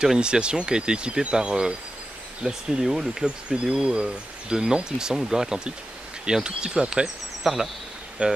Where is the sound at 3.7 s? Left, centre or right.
Right.